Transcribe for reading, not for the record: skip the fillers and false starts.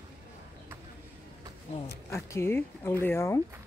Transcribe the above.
Ó, aqui é o leão.